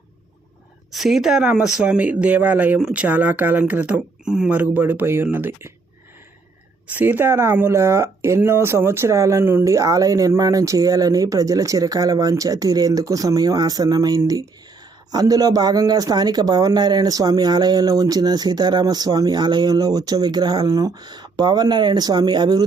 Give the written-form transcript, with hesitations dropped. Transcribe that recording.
సీతారామస్వామి దేవాలయం చాలా కాలం క్రితం మరుగుపడిపోయి ఉన్నది. సీతారాముల ఎన్నో సంవత్సరాల నుండి ఆలయ నిర్మాణం చేయాలని ప్రజల చిరకాల వాంఛ తీరేందుకు సమయం ఆసన్నమైంది. అందులో భాగంగా స్థానిక భావనారాయణ స్వామి ఆలయంలో ఉంచిన సీతారామస్వామి ఆలయంలో ఉత్సవ విగ్రహాలను భావనారాయణ స్వామి అభివృద్ధి.